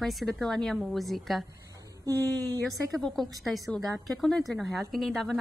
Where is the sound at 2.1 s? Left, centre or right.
Right.